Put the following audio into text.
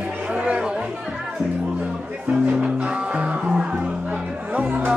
Luego. No.